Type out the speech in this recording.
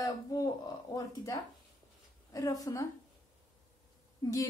Bu orkide rafını geri.